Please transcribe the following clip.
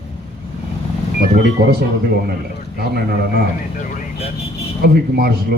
மற்றபடி குறை சொல்கிறதுக்கு ஒன்றும் இல்லை. காரணம் என்னடான்னா, டிராஃபிக் மார்ஷல்.